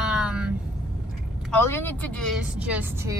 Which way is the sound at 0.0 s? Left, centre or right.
Centre.